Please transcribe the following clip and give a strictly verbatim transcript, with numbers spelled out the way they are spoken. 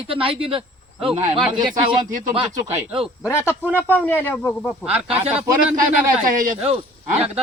तर नाही दिलं हो, नाही, मग बाटल्या सावंत, ही तुमची चूक आहे. हो. बरं, आता पुन्हा पाहुणे आल्या बघू बापू. अरे कशाला आता परत काय पुन्हा बघायचं ह्याच्यात? हो, हा? एकदा.